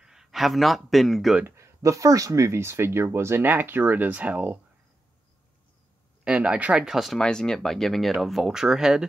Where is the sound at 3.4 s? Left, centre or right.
Right.